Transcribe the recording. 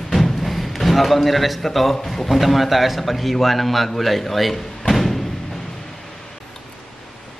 So, habang nire-rest ko to, pupunta muna tayo sa paghiwa ng mga gulay, okay?